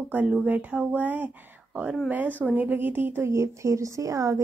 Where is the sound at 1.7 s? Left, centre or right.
Centre.